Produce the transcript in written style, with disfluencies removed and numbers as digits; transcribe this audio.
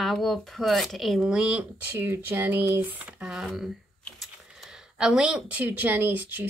I will put a link to Jenny's